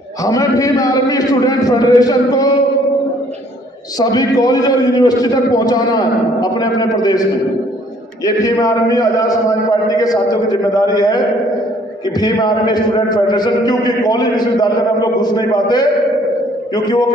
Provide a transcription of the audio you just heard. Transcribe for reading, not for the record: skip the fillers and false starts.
हमें Bhim army student federation को सभी कॉलेज और यूनिवर्सिटी तक पहुंचाना है अपने अपने प्रदेश में। ये भीम आर्मी आजाद समाज पार्टी के साथियों की जिम्मेदारी है कि भीम army student federation, क्योंकि कॉलेज विश्वविद्यालय में हम लोग घुस नहीं पाते, क्योंकि वो।